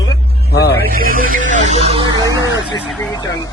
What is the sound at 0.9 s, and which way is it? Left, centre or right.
Music, right.